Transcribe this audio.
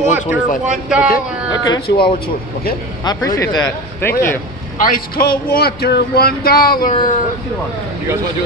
Water, $1. Okay. Okay. 2-hour tour. Okay. I appreciate that. Thank you. Ice cold water, $1. You guys want to do